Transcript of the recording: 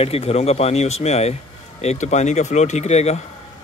के घरों का पानी उसमें आए, एक तो पानी का फ़्लो ठीक रहेगा।